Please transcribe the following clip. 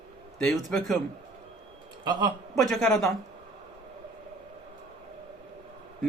David Beckham. Aa, bacak aradan.